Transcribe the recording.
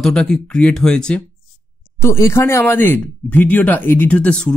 কতটা কি ক্রিয়েট হয়েছে। তো এখানে আমাদের ভিডিওটা এডিট হতে শুরু।